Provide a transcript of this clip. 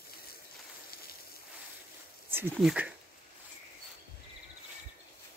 Цветник.